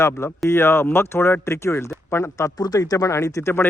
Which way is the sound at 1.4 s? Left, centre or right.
Left.